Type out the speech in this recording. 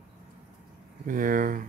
Yeah.